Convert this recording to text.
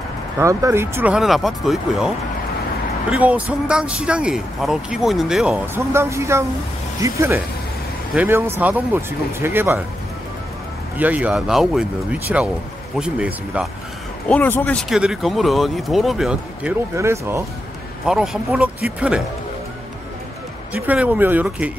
다음 달에 입주를 하는 아파트도 있고요. 그리고 성당시장이 바로 끼고 있는데요. 성당시장 뒤편에 대명사동도 지금 재개발 이야기가 나오고 있는 위치라고 보시면 되겠습니다. 오늘 소개시켜드릴 건물은 이 도로변, 대로변에서 바로 한 블럭 뒤편에 보면 이렇게